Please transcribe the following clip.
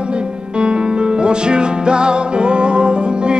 Won't you look down over me?